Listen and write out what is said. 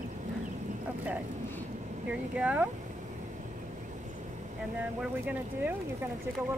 Okay, here you go. And then what are we going to do? You're going to dig a little.